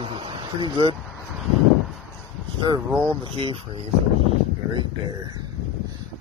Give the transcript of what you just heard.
Pretty good. Started rolling the K-frame right there.